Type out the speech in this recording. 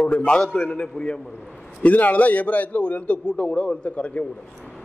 அவருடைய மகத்துவம் என்னன்னே புரியாமல் இருக்கும். இதனால தான் எபிராயத்தில் ஒரு எழுத்தை கூட்டம் கூட ஒரு எழுத்தை குறைக்கவும் கூடாது.